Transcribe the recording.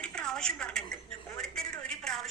പ്രാവശ്യം പറഞ്ഞിട്ടുണ്ട്. ഓരോരുത്തരോട് ഒരു പ്രാവശ്യം.